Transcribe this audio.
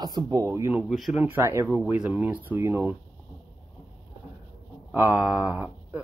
Possible, we shouldn't try every ways and means to.